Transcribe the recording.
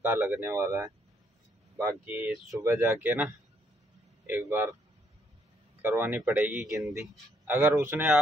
का लगने वाला है। बाकी सुबह जाके ना एक बार करवानी पड़ेगी गिनती। अगर उसने।